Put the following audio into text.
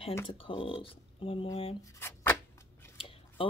Pentacles. One more.